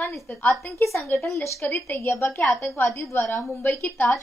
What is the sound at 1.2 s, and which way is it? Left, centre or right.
Speech, left.